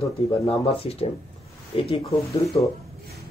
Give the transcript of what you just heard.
পদ্ধতি বা number system, এটি খুব দ্রুত।